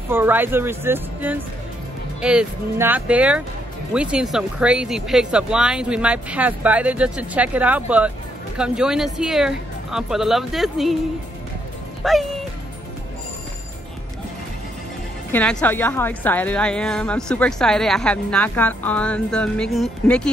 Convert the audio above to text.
For Rise of Resistance is not there. We've seen some crazy pics of lines. We might pass by there just to check it out, but come join us here on For the Love of Disney. Bye. Can I tell y'all how excited I am? I'm super excited. I have not got on the Mickey.